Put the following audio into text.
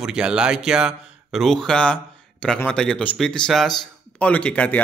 Βουργιαλάκια, ρούχα, πράγματα για το σπίτι σας, όλο και κάτι.